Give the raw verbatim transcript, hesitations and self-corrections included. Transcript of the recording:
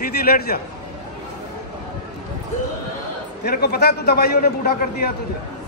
सीधी late जा। तेरे को पता है तू दवाइयों ने बूढ़ा कर दिया तुझे।